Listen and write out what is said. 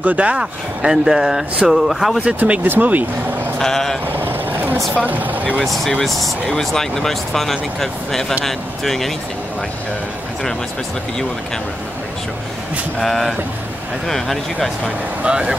Godard, and so how was it to make this movie? It was fun. It was like the most fun I think I've ever had doing anything. Like, I don't know, am I supposed to look at you or the camera? I'm not really sure. I don't know, how did you guys find it? It